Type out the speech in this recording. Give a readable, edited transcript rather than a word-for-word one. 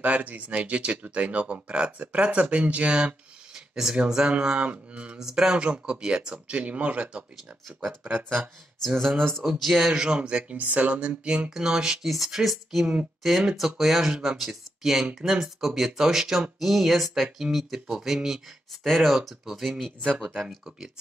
Bardziej znajdziecie tutaj nową pracę. Praca będzie związana z branżą kobiecą, czyli może to być na przykład praca związana z odzieżą, z jakimś salonem piękności, z wszystkim tym, co kojarzy Wam się z pięknem, z kobiecością i jest takimi typowymi, stereotypowymi zawodami kobiecymi.